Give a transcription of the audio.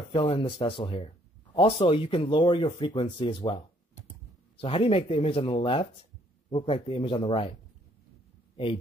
Fill in this vessel here. Also, you can lower your frequency as well. So how do you make the image on the left look like the image on the right? A